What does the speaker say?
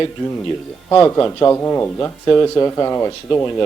Dün girdi. Hakan Çalhanoğlu da seve seve Fenerbahçe'de oynarım.